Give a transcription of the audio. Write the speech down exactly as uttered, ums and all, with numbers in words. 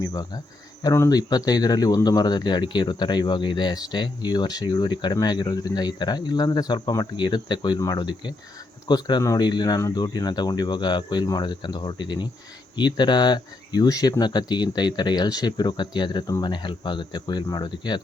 ಇವಾಗ. ಒಂದು ಇಪ್ಪತ್ತೈದರಲ್ಲಿ ಒಂದು ಮರದಲ್ಲಿ ಅಡಿಕೆ ಇರೋ ಥರ ಇವಾಗ ಇದೆ ಅಷ್ಟೇ. ಈ ವರ್ಷ ಇಳುವರಿ ಕಡಿಮೆ ಆಗಿರೋದ್ರಿಂದ ಈ ಥರ, ಇಲ್ಲಾಂದರೆ ಸ್ವಲ್ಪ ಮಟ್ಟಿಗೆ ಇರುತ್ತೆ ಕೊಯ್ಲು ಮಾಡೋದಕ್ಕೆ. ಅದಕ್ಕೋಸ್ಕರ ನೋಡಿ, ಇಲ್ಲಿ ನಾನು ದೋಟಿನ ತಗೊಂಡು ಇವಾಗ ಕೊಯ್ಲು ಮಾಡೋದಕ್ಕೆ ಅಂತ ಹೊರಟಿದ್ದೀನಿ. ಈ ಥರ ಯು ಶೇಪ್ನ ಕತ್ತಿಗಿಂತ ಈ ಥರ ಎಲ್ ಶೇಪ್ ಇರೋ ಕತ್ತಿ ಆದರೆ ತುಂಬಾ ಹೆಲ್ಪ್ ಆಗುತ್ತೆ ಕೊಯ್ಲು ಮಾಡೋದಕ್ಕೆ.